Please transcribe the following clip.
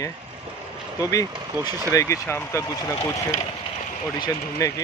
है, तो भी कोशिश रहेगी शाम तक कुछ ना कुछ ऑडिशन ढूंढने की।